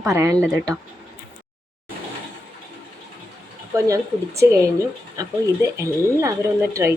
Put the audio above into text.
പറയാനുള്ളത് കേട്ടോ. അപ്പോൾ ഞാൻ കുടിച്ച് കഴിഞ്ഞു. അപ്പോൾ ഇത് എല്ലാവരും ഒന്ന് ട്രൈ.